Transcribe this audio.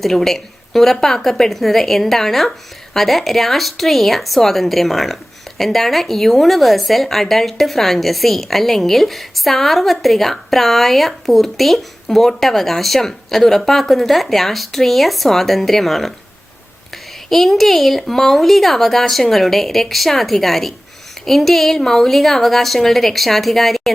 ത്തിലൂടെ ഉറപ്പാക്കപ്പെടുന്നത് എന്താണ്? അത് രാഷ്ട്രീയ സ്വാതന്ത്ര്യമാണ്. എന്താണ്? Universal adult franchise അല്ലെങ്കിൽ സാർവത്രിക പ്രായപൂർത്തി വോട്ടവകാശം. അത് ഉറപ്പാക്കുന്നത് രാഷ്ട്രീയ സ്വാതന്ത്ര്യമാണ്. ഇന്ത്യയിൽ മൗലിക അവകാശങ്ങളുടെ രക്ഷാധികാരി. ഇന്ത്യയിൽ മൗലിക അവകാശങ്ങളുടെ രക്ഷാധികാരി.